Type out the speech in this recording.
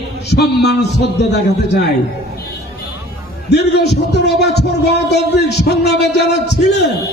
সম্মান শ্রদ্ধা দেখাতে চাই। দীর্ঘ 17 বছর গণতান্ত্রিক সংগ্রামে যারা ছিলেন,